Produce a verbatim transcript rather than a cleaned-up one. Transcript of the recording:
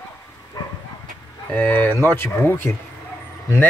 É, notebook.